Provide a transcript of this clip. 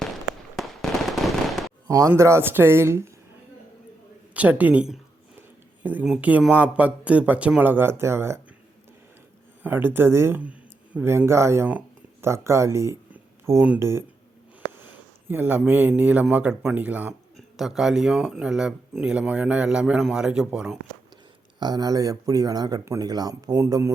Andhra style chutney. இதுக்கு முக்கியமாக 10 பச்சை மிளகா தேவை. அடுத்தது வெங்காயம், தக்காளி, பூண்டு எல்லாமே நீளமாக கட் பண்ணிக்கலாம். தக்காளியும் நல்லா நீளமாக, ஏன்னா எல்லாமே நம்ம அரைக்க போகிறோம், அதனால் எப்படி வேணால் கட் பண்ணிக்கலாம். பூண்டும்.